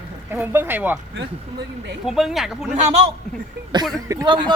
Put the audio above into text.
ให้ผมเบิ่งให้บ่ มึงเบิ่งจังได ผมเบิ่งยากกับพูด มึงหาเมา กูว่ามึง